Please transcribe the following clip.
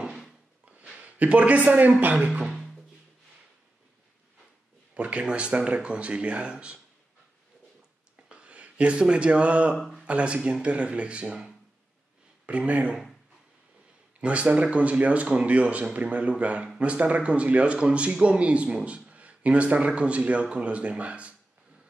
¿Y por qué están en pánico? Porque no están reconciliados. Y esto me lleva a la siguiente reflexión. Primero, no están reconciliados con Dios en primer lugar. No están reconciliados consigo mismos y no están reconciliados con los demás.